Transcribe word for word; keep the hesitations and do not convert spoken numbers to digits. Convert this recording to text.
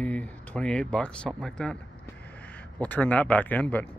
twenty-eight bucks, something like that. We'll turn that back in, but.